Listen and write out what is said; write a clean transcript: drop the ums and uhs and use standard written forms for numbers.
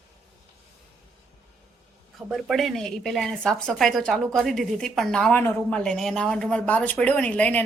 ખબર પડે ને એ પહેલાં એને સાફ સફાઈ તો ચાલુ કરી દીધી હતી, પણ નાવાનો રૂમાલ લઈને, એ નાવાનો રૂમાલ બહાર જ પડ્યો ને એ લઈને.